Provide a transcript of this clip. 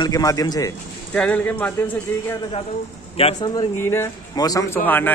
के माध्यम से। चैनल के माध्यम से यही कहना चाहता हूँ, क्या? मौसम रंगीन है, मौसम सुहाना।